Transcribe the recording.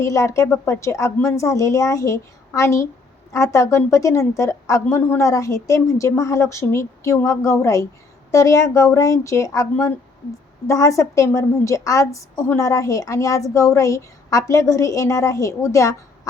लाडक्या बाप्पाचे आगमन झालेले आहे आणि आता गणपतीनंतर आगमन होणार आहे ते म्हणजे महालक्ष्मी किंवा गौराई. तर या गौराईंचे आगमन 10 सप्टेंबर म्हणजे आज होणार आहे आणि आज गौराई आपल्या घरी येणार आहे. उद्या.